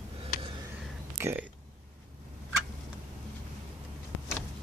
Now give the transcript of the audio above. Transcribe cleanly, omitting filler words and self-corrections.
Okay.